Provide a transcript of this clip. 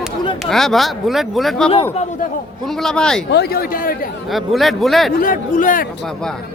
হ্যাঁ ভাই, bullet bullet বাবু। বাবু দেখো। কোনগুলা ভাই? ওই যে ওইটা, ওইটা। হ্যাঁ, bullet bullet. Bullet bullet. বাবা।